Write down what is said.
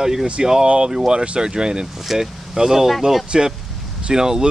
You're gonna see all of your water start draining, okay? A little tip so you don't lose.